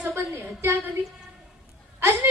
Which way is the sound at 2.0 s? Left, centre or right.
Right.